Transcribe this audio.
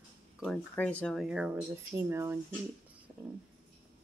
Going crazy over here over the female in heat. So.